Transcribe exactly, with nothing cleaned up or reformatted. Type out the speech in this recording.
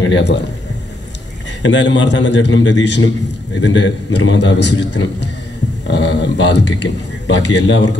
കഴിയാത്തതാണ്. എന്തായാലും മാർത്താണ്ഡൻ ചേട്ടനും രതീഷിനും ഇതിന്റെ നിർമ്മാതാവ് സുജിത്തിനും ബാദുക്കയ്ക്കും ബാക്കി എല്ലാവർക്കും.